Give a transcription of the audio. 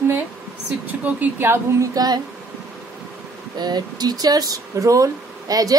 में शिक्षकों की क्या भूमिका है, teachers role as.